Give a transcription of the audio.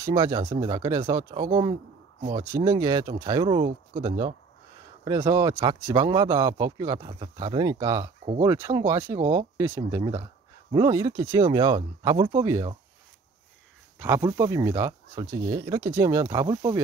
심하지 않습니다. 그래서 조금 뭐 짓는 게 좀 자유롭거든요. 그래서 각 지방마다 법규가 다 다르니까 그거를 참고하시고 지으시면 됩니다. 물론 이렇게 지으면 다 불법이에요. 다 불법입니다. 솔직히 이렇게 지으면 다 불법이에요.